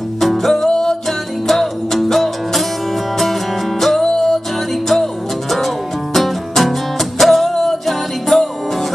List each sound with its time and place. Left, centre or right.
0.2 s music: centre
0.7 s music: centre
1.0 s music: centre